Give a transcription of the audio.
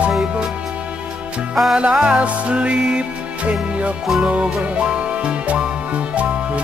Table, and I sleep in your clover.